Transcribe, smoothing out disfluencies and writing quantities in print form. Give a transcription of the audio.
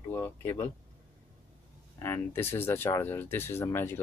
To a cable, and this is the charger. This is the magical.